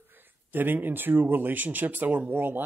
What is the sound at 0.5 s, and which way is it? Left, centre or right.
Speech, right.